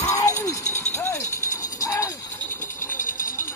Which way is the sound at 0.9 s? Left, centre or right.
Left.